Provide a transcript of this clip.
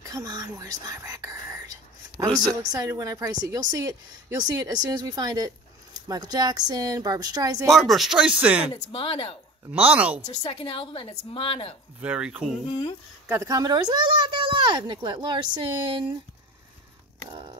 Come on, where's my record? I was so excited when I priced it. You'll see it. You'll see it as soon as we find it. Michael Jackson, Barbra Streisand. Barbra Streisand! And it's mono. Mono. It's her second album, and it's mono. Very cool. Mm-hmm. Got the Commodores. They're alive, they're alive. Nicolette Larson.